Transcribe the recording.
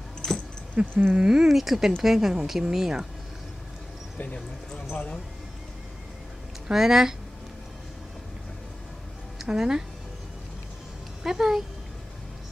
อื้อหือนี่คือเป็นเพื่อนกันของคิมมี่เหรอ แต่เนี่ยมันพอแล้ว พอแล้วนะ พอแล้วนะ บ๊ายบาย。